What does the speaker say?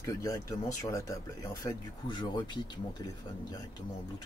Directement sur la table. Et en fait, du coup, je repique mon téléphone directement en Bluetooth.